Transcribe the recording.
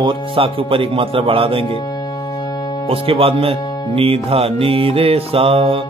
और सा के ऊपर एक मात्रा बढ़ा देंगे। उसके बाद में नी धा नी रे सा।